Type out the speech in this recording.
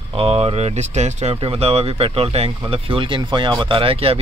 और distance to empty मतलब अभी पेट्रोल टैंक मतलब फ्यूल की इन्फो यहाँ बता रहा है कि अभी।